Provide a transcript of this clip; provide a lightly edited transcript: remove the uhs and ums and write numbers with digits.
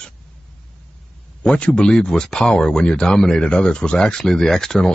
What you believed was power when you dominated others was actually the external